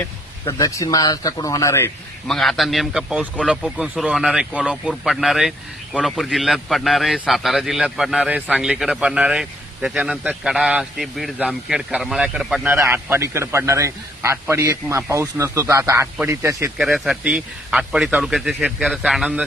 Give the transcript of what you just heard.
तर दक्षिण महाराष्ट्राकडून होणार आहे. मग आता नेमका पाऊस कोल्हापूरकडून सुरू होणार आहे. कोल्हापूर पडणार आहे, कोल्हापूर जिल्ह्यात पडणार आहे, सातारा जिल्ह्यात पडणार आहे, सांगलीकडे पडणार आहे. त्याच्यानंतर कडा, आष्टी, बीड, जामखेड, करमाळ्याकडे पडणार आहे, आटपाडीकडे पडणार आहे. आटपाडी एक पाऊस नसतो, तर आता आटपाडीच्या शेतकऱ्यासाठी, आटपाडी तालुक्याच्या शेतकऱ्याचा आनंद.